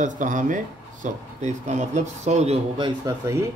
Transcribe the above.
10 में 100, तो इसका मतलब 100 जो होगा इसका सही।